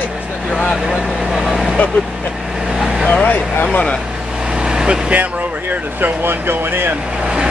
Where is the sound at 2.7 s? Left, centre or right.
Centre.